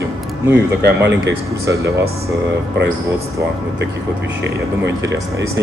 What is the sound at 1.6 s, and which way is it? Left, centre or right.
Speech, centre.